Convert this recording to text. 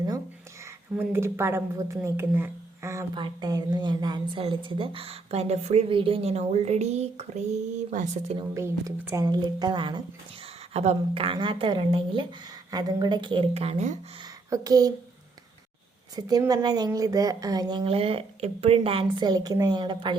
മുന്തിരിപ്പാടം പൂത്ത് നിൽക്കുന്ന ആ പാട്ടായിരുന്നു ഞാൻ ഡാൻസ് കളിച്ചത്. അപ്പോൾ അതിന്റെ ഫുൾ വീഡിയോ ഞാൻ ഓൾറെഡി കുറേ മാസത്തിന് മുമ്പേ യൂട്യൂബ് ചാനലിൽ ഇട്ടതാണ്. അപ്പം കാണാത്തവരുണ്ടെങ്കിൽ അതും കൂടെ കയറി കാണുക. ഓക്കെ, സത്യം പറഞ്ഞാൽ ഞങ്ങൾ എപ്പോഴും ഡാൻസ് കളിക്കുന്ന ഞങ്ങളുടെ പള്ളി.